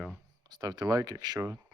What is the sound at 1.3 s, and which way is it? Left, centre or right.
Speech, right.